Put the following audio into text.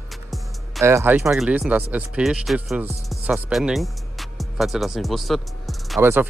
Habe ich mal gelesen, dass SP steht für Suspending, falls ihr das nicht wusstet. Aber ist auf